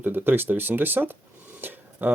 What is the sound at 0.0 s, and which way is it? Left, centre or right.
Speech, right.